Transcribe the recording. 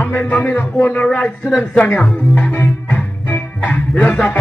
Remember, me not own no rights to them song, yeah. Me just have